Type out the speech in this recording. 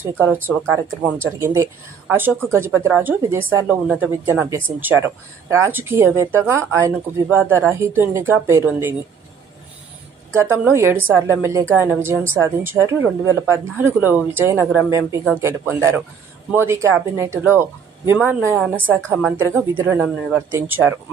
స్వీకారోత్సవ కార్యక్రమం జరిగింది. అశోక్ గజపతిరాజు విదేశాల్లో ఉన్నత విద్యను అభ్యసించారు. రాజకీయవేత్తగా ఆయనకు వివాద రహితునిగా పేరొందింది. గతంలో 7 సార్లు ఎమ్మెల్యేగా ఆయన విజయం సాధించారు. 2014లో విజయనగరం ఎంపీగా గెలుపొందారు. మోదీ కేబినెట్లో విమానయాన శాఖ మంత్రిగా విధులను నిర్వర్తించారు.